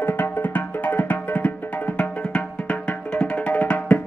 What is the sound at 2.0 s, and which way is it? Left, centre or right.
Music, centre.